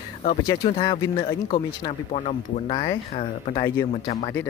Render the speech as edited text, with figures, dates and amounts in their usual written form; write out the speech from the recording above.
បញ្ជាក់ជូនថា Winner X ក៏មានឆ្នាំ2019ដែរប៉ុន្តែយើងមិនចាំបាច់ទេ។